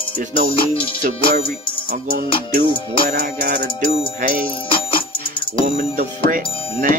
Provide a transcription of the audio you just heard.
There's no need to worry. I'm gonna do what I gotta do. Hey, woman, don't fret now.